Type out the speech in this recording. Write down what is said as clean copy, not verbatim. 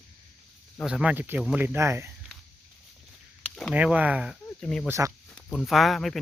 เราสามารถจะเกี่ยวผลผลิตได้ แม้ว่าจะมีอุปสรรคฝนฟ้าไม่เป็น